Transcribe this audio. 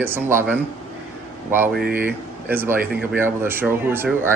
Get some loving while we, Isabel, you think you'll be able to show who's who? All